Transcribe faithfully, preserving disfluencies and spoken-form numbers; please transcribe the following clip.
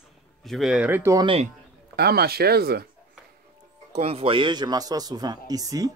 Je vais retourner à ma chaise. Comme vous voyez, je m'assois souvent ici.